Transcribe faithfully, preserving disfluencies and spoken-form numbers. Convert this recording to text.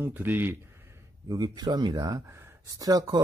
드릴 여기 필요합니다. Striker.